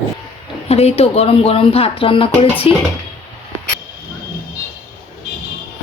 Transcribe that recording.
আর এই তো গরম গরম ভাত রান্না করেছি।